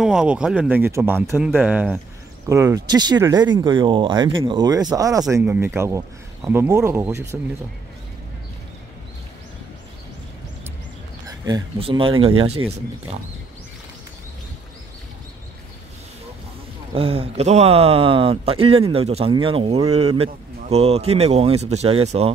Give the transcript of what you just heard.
하고 관련된 게 좀 많던데 그걸 지시를 내린 거요, 아니면 의회에서 알아서 한 겁니까? 하고 한번 물어보고 싶습니다. 예, 무슨 말인가 이해하시겠습니까? 그동안 딱 1년인데 그죠? 작년 5월 그 김해공항에서부터 시작해서.